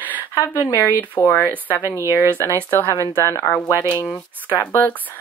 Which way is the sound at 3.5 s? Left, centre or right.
Left.